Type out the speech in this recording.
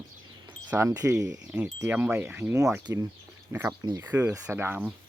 สถานที่นี่เตรียมไว้ให้งัวกินนะครับ นี่คือสนาม